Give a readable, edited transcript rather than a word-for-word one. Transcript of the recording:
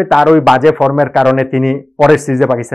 তার ওই বাজে ফর্মের কারণে তিনি পরের সিরিজে পাকিস্তান।